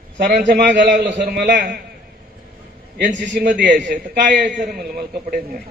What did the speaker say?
सरांच्या मागं लागलो, सर मला NCC मध्ये यायचंय. तर काय यायचं रे? म्हणलं मला कपडेच नाही.